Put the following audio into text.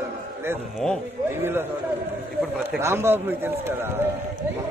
లేదు, అమ్మో. టీవీలో చూడలేదు. ఇప్పుడు ప్రత్యక్ష. రాంబాబు మీకు తెలుసు కదా.